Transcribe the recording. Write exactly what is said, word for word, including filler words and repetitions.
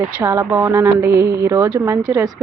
చాలా బాగున్నానండి. ఈరోజు మంచి రెసిపీ.